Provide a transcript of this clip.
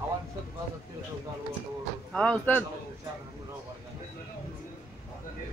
ها استاد.